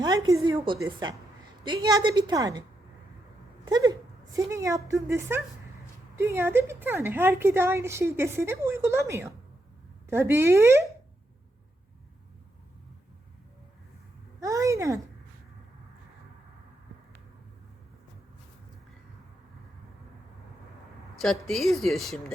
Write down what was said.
Herkese yok o desen. Dünyada bir tane. Tabii senin yaptığın desen dünyada bir tane. Herkese aynı şey deseni uygulamıyor. Tabii. Aynen. Caddeyi izliyor şimdi.